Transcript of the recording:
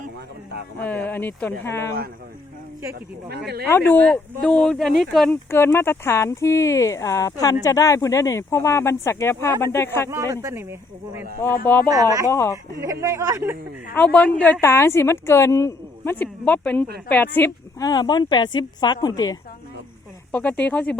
ออกมาก็มันตากออกมา เอออันนี้ต้นห้าง เชี่ยกี่ดีบอก เอาดูอันนี้เกินมาตรฐานที่พันธุ์จะได้พุ่นได้นี่เพราะว่ามันศักยภาพมันได้คักเลย ต้นนี่ไหมโอ้โหแม่น บ่ออกบ่ออก เห็นไหมอ่อน เอาเบิ่งด้วยตาสิมันเกินมันสิบ่เป็น80เออบ่เป็น80ฟักพุ่นติปกติเขาสิ